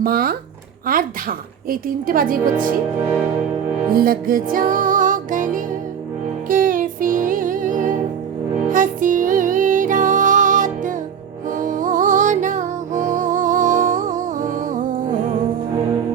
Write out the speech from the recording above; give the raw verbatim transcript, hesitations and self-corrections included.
মা আর ধা, এই তিনটে বাজিয়ে করছি। লগ যা গলে কে ফির हसी রাত হো না হো।